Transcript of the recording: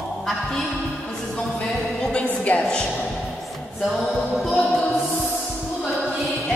Aqui vocês vão ver Rubens Gerchman. Então, tudo aqui.